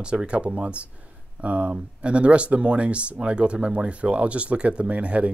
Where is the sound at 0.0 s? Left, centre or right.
Right.